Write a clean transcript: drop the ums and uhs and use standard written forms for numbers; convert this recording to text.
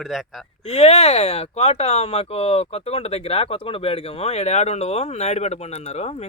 ఏ కోట మాకు కొత్తగుంట దగ్గర, కొత్తగుంట పోయి అడిగాము. ఏడు ఏడు ఉండవు, నాయుడుపేట పండి అన్నారు. మేము.